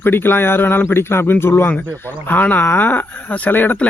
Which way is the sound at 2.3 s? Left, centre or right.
Left.